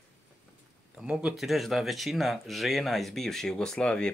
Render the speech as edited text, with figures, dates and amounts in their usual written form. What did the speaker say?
Pa mogu ti reći da većina žena iz bivše Jugoslavije.